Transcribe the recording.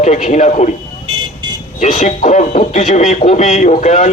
ঘৃণা করি। যে শিক্ষক, বুদ্ধিজীবী, কবি ও কেরানি।